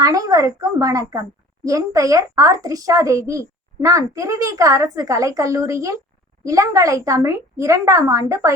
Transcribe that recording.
அனைவருக்கும் வணக்கம். என் பெயர் ஆர். த்ரிஷாதேவி. நான் திருவிக அரசு கலைக்கல்லூரியில் இளங்கலை தமிழ் இரண்டாம் ஆண்டு.